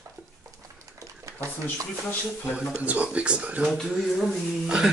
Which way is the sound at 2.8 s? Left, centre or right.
Right.